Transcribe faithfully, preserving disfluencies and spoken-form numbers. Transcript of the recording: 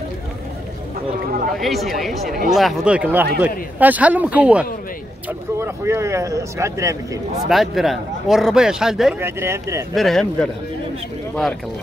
بارك الله. الله يحفظك الله يحفظك. شحال المكور؟ المكور أخويا سبعة دراهم الكيلو. سبعة دراهم. والربيع شحال داير؟ سبعة دراهم درهم. درهم درهم. بارك الله.